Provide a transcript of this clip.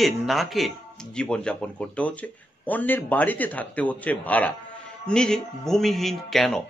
না খেয়ে জীবনযাপন করতে হচ্ছে, অন্যের বাড়িতে থাকতে হচ্ছে ভাড়া। নিজে ভূমিহীন কেন?